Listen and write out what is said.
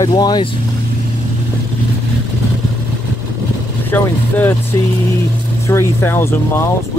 Wise, showing 33,000 miles.